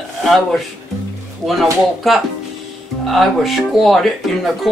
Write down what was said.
When I woke up, I was squatted in the